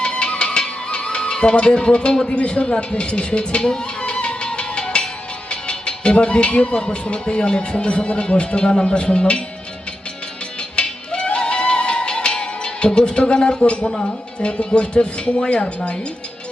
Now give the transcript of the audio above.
তো আমাদের প্রথম অধিবেশন রাত্রে শেষ হয়েছিল। এবার দ্বিতীয় পর্ব শুরুতেই অনেক সুন্দর সুন্দর গোষ্ঠ গান আমরা শুনলাম। তো গোষ্ঠ গান আর করবো না, যেহেতু গোষ্ঠের সময় আর নাই।